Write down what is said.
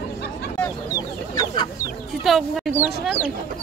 Титауығың қай күні шығады?